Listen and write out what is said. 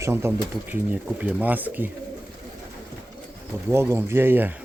Sprzątam, dopóki nie kupię maski. Podłogą wieje.